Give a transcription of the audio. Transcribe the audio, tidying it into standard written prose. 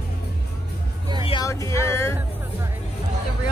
We out here. The real.